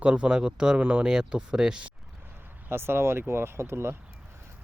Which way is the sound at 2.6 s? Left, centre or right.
Right.